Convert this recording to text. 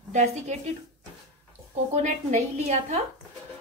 Desiccated coconut नहीं लिया था।